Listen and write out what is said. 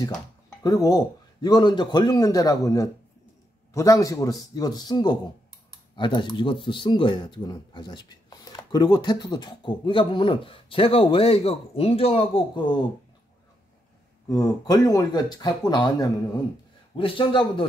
그리고 이거는 이제 건륭연제라고 이제 도장식으로 이것도 쓴 거고, 알다시피 이것도 쓴 거예요. 이거는 알다시피. 그리고 태토도 좋고. 그러니까 보면은 제가 왜 이거 옹정하고 그 건륭을 이거 갖고 나왔냐면은 우리 시청자분들.